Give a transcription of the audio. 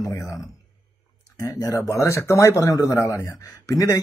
തുടങ്ങിയതാണ്. ഞാൻ വളരെ ശക്തമായി പറഞ്ഞുകൊണ്ടിരുന്ന ഒരാളാണ് ഞാൻ. പിന്നീട് എനിക്ക്